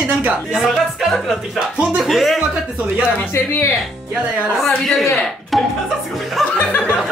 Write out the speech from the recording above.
なんか差がつかなくなってきた。本当に本質分かってそうで嫌だ。見てみ。やだやだ。ほら見てみ。すごいな。